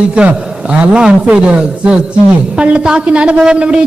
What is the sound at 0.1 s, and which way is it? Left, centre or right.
A man's voice, right.